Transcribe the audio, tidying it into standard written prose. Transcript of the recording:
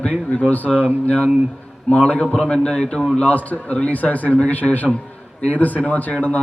Because ഞാൻ മാളികപ്പുറം എന്റെ ഏറ്റവും ലാസ്റ്റ് റിലീസായ സിനിമയ്ക്ക് ശേഷം ഏത് സിനിമ ചെയ്യണമെന്ന്.